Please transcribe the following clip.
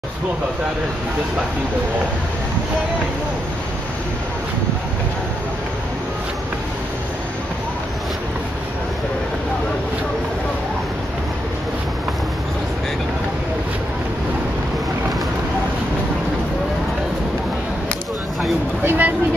Smoke outside, then she just touching the wall.